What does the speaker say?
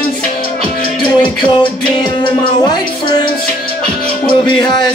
Doing codeine with my white friends. We'll be high.